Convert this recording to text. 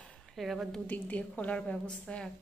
এর আবার দুদিক দিয়ে খোলার ব্যবস্থা।